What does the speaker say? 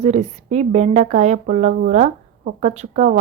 Recipe బెండకాయ పుల్లగూర. ఒక్క చుక్క.